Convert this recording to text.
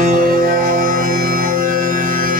(no speech)